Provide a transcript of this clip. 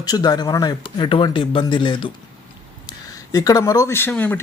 దాని వలన ఎటువంటి ఇబ్బంది లేదు. ఇక్కడ మరో విషయం ఏమిటి?